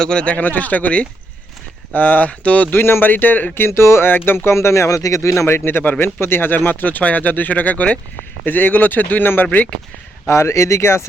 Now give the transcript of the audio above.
করে দেখানোর চেষ্টা করি। তো 2 নাম্বার ইটের কিন্তু একদম কম দামে আপনার থেকে 2 নাম্বার ইট নিতে পারবেন, প্রতি হাজার মাত্র 6200 টাকা করে। এই যে এগুলো হচ্ছে 2 নাম্বার ব্রিক। আর এদিকে আছে।